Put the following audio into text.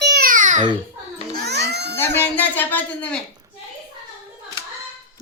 అవి. ఇందామే, ఇందా చపాతి ఉందమే.